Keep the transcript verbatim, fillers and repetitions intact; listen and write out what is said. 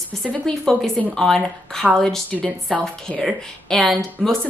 Specifically focusing on college student self-care, and most of